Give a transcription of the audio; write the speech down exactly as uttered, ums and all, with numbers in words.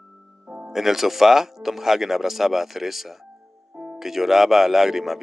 En el sofá, Tom Hagen abrazaba a Teresa, que lloraba a lágrima.